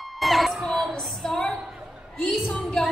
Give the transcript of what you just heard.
That's called Start. Lee Sung-kyung.